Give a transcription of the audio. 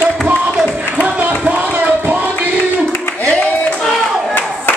The promise of my Father upon you.